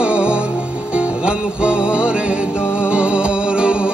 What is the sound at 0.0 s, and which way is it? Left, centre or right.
Music, right.